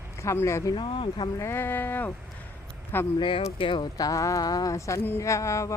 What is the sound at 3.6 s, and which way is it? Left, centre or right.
Speech, left.